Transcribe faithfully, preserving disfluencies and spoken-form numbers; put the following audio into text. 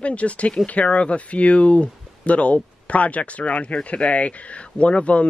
Been just taking care of a few little projects around here today. One of them